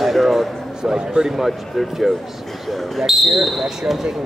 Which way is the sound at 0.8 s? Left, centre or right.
Centre.